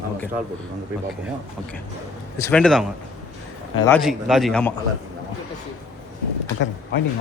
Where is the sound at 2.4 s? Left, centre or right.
Centre.